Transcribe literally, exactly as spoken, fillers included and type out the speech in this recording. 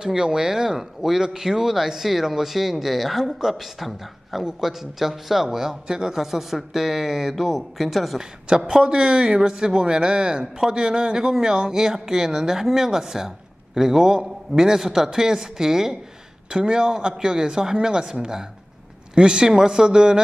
같은 경우에는 오히려 기후, 날씨 이런 것이 이제 한국과 비슷합니다. 한국과 진짜 흡사하고요. 제가 갔었을 때도 괜찮았어요. 자, 퍼듀 University 보면은 퍼듀는 일곱 명이 합격했는데 한 명 갔어요. 그리고 미네소타 트윈시티 두 명 합격해서 한 명 갔습니다. UC 머서드는.